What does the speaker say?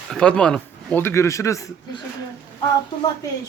Fatma Hanım, oldu, görüşürüz. Teşekkür ederim. Aa, Abdullah Bey.